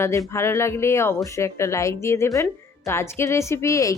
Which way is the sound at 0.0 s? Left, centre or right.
Centre.